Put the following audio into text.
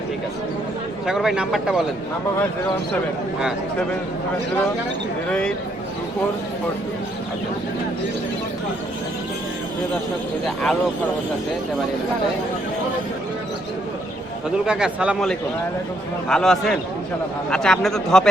ঠিক আছে সাগর ভাই, নাম্বারটা বলেন। নাম্বার ভাই 017 770082442। আচ্ছা। প্রিয় দর্শক, এই যে আরো খরগোশ আছে তেবাড়িয়ার হাটে। ফজল কাকা, সালাম আলাইকুম, ভালো আছেন? আচ্ছা, আপনি তো ধপে।